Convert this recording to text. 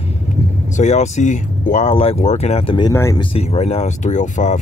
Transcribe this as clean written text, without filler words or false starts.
So you all see why I like working after midnight? Let me see. Right now it's 3:05.